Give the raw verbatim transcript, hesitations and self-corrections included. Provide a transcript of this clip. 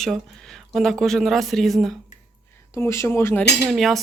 Що вона кожен раз різна. Тому що можна різне м'ясо.